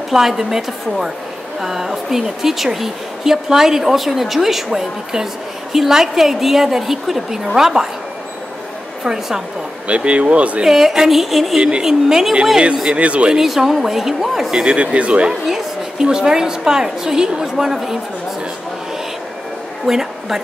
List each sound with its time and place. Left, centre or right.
0.1 s a woman's voice: centre
9.0 s a woman's voice: centre
9.8 s speech: right
10.6 s a woman's voice: centre
12.9 s speech: right
13.4 s a woman's voice: centre
14.8 s a woman's voice: right; by 17.9 s centre
19.9 s a woman's voice: centre